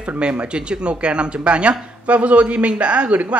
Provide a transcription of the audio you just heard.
Phần mềm ở trên chiếc Nokia 5.3 nhé. Và vừa rồi thì mình đã gửi đến các bạn.